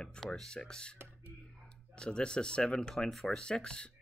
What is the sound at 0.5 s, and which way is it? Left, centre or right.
Speech, centre.